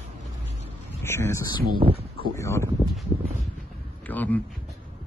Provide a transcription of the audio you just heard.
Shares a small courtyard garden.